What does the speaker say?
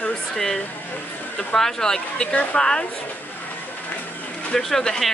Toasted. The fries are like thicker fries. They're still the hand.